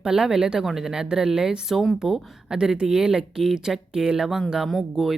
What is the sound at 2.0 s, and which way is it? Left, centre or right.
Speech, centre.